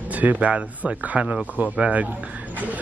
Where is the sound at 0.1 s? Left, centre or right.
Right.